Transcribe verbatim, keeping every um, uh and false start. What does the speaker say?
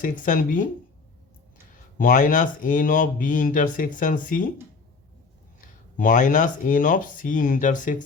Section B minus n of B intersection C minus n of C intersection.